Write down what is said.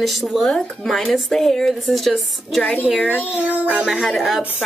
Finished look minus the hair. This is just dried hair. I had it up.